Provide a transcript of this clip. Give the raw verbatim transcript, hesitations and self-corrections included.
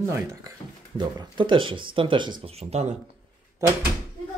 No i tak. Dobra, to też jest, ten też jest posprzątany. Tak?